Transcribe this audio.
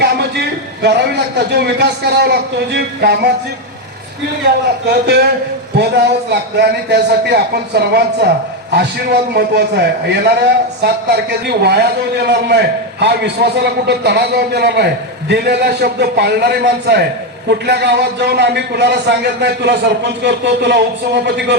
कामं जी करावी लागतात, जो विकास करावा लागतो, जी कामाची स्पीड घ्यावं लागतं, ते पदावंच लागतं आणि त्यासाठी आपण सर्वांचा आशीर्वाद महत्वाचा आहे. येणाऱ्या 7 तारखेची वाया जाऊ देणार नाही, हा विश्वासाला कुठं तडा जाऊ देणार नाही. दिलेला शब्द पाळणारी माणसं आहे. कुठल्या गावात जाऊन आम्ही कुणाला सांगत नाही तुला सरपंच करतो, तुला उपसभापती करतो.